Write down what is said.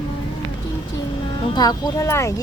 จริงๆนะ รองเท้าคู่เท่าไหร่